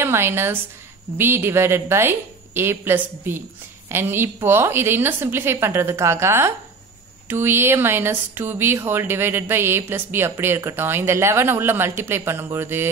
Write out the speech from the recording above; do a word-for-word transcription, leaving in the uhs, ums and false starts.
Minus b divided by a plus b. And இப்போ இதை இன்னும் சிம்பிளிஃபை பண்றதுக்காக two a minus two b whole divided by a plus b அப்படியே இருக்கட்டும். இந்த லெவனை உள்ள மல்டிப்ளை பண்ணும்பொழுது.